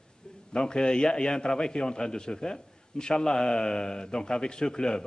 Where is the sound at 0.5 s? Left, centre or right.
Left.